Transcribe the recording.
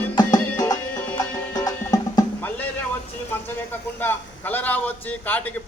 Malaria వచ్చి మంచం ఎక్కకుండా, కలరా వచ్చి కాటికి.